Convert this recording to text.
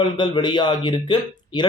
வெளியாகியிருக்கு.